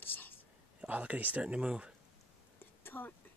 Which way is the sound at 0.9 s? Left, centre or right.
Right.